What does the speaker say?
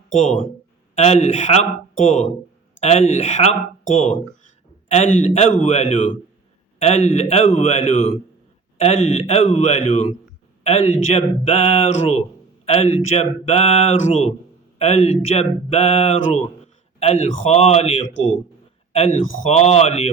El-Hakku, El-Hakku, El-Evvelu, El-Evvelu, El-Evvelu, El-Cebbaru, El-Cebbaru, El-Cebbaru, El-Haliku, El-Haliku.